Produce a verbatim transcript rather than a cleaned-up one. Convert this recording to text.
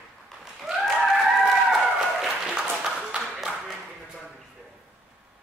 You will find food and drink in abundance there.